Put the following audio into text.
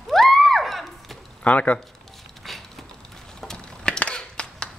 Woo! Annika.